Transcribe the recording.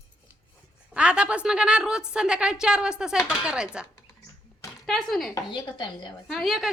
आतापासून का ना रोज संध्याकाळी 4 वाजता स्वयंपाक करायचा. काय सुने? एकच टाइम जेवायचं. हा, एकच.